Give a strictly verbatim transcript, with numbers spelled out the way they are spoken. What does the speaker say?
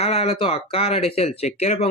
అక్కారలతో అక్కారడిసెల్ చక్కెర.